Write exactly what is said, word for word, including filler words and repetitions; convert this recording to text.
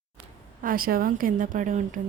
ఆ శవం కింద పడి ఉంటుంది.